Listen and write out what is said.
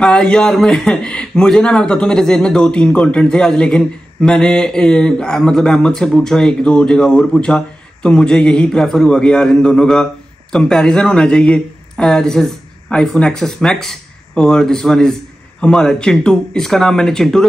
यार मुझे ना, मैं बताता हूँ, मेरे ज़हन में 2-3 कंटेंट थे आज, लेकिन मैंने मतलब अहमद से पूछा, एक दो जगह और पूछा, तो मुझे यही प्रेफर हुआ कि यार इन दोनों का कंपैरिजन होना चाहिए। This is iPhone XS Max और this one is हमारा चिंटू। इसका नाम मैंने चिंटू।